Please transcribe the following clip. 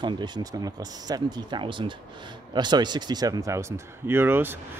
Condition is going to cost 67,000 euros.